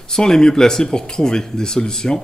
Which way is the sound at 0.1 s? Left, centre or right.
Centre.